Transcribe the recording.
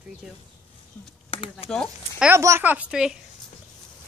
3 too. No? I got Black Ops 3.